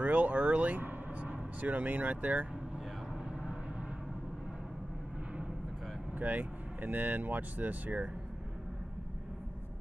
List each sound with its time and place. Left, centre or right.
0.0 s speech: right
6.1 s speech: right